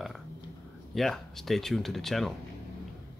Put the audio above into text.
Yeah, stay tuned to the channel.